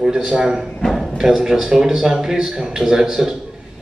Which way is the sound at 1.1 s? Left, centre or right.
Centre.